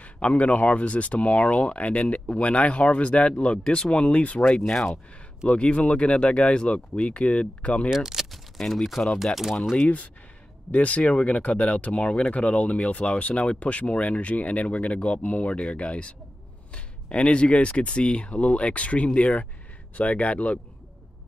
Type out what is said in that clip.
I'm gonna harvest this tomorrow, and then when I harvest that, look, this one leaves right now. Look, even looking at that, guys, look, we could come here and we cut off that one leaf. This here, we're gonna cut that out tomorrow. We're gonna cut out all the male flowers. So now we push more energy, and then we're gonna go up more there, guys. And as you guys could see, a little extreme there. So I got, look,